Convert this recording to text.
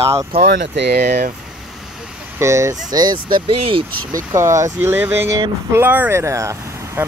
Alternative is the beach because you're living in Florida. And